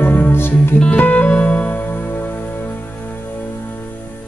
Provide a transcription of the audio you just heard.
Once again.